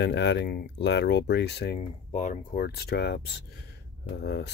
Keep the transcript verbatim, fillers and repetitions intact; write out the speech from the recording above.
And adding lateral bracing, bottom chord straps, uh,